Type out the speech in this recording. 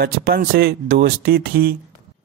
बचपन से दोस्ती थी।